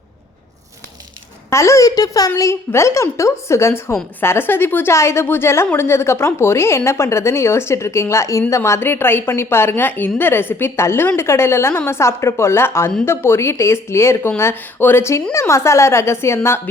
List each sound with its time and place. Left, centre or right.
1.5 s speech: left
2.4 s a woman's voice: left